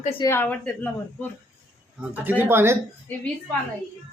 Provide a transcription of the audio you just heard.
कसे आवडतात ना भरपूर. हा, तर किती पान आहेत? हे 20 पान आहे.